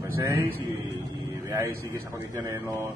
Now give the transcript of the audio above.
Penséis y veáis si esas condiciones no.